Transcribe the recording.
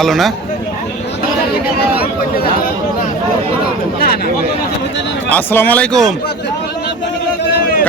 ভালো না? আসসালামু আলাইকুম।